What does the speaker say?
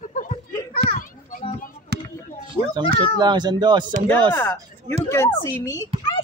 Isang shoot lang, isang dos, isang dos. Yeah, you can't see me.